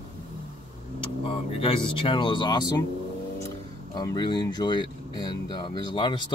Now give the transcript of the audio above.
Your guys' channel is awesome. Really enjoy it, and there's a lot of stuff.